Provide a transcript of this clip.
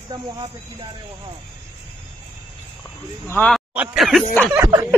एकदम वहाँ पे किनारे वहाँ। हाँ।